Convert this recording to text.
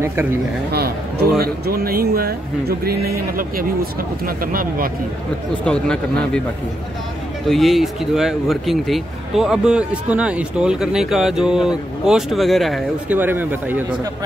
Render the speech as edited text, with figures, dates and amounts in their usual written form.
कर लिया है। हाँ, और जो नहीं हुआ है, जो ग्रीन नहीं है, मतलब कि अभी उसका उतना करना अभी बाकी है। उसका उतना करना अभी बाकी है। तो ये इसकी जो है वर्किंग थी। तो अब इसको ना इंस्टॉल करने का जो कॉस्ट वगैरह है उसके बारे में बताइए थोड़ा।